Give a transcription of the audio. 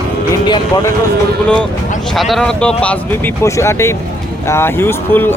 Indian border cross গরুগুলো সাধারণত পাঁচবিবি পশু হাটেই হিউজফুল।